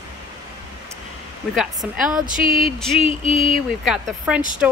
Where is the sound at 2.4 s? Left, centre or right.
Left.